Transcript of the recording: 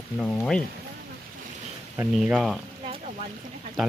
น้อย วันนี้ก็ แล้วแต่วันใช่ไหมคะ ต